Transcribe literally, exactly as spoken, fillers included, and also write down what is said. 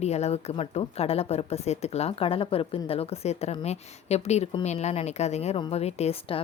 அளவுக்கு மட்டும் கடலைப்பருப்பை சேர்த்துக்கலாம். கடலைப்பருப்பு இந்த அளவுக்கு சேர்த்துறமே எப்படி இருக்குமேலாம் நினைக்காதீங்க, ரொம்பவே டேஸ்ட்டாக.